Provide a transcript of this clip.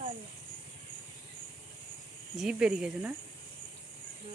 জিভ বেরিয়ে গেছে না?